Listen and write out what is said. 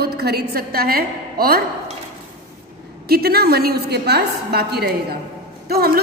खरीद सकता है और कितना मनी उसके पास बाकी रहेगा। तो हम लोग।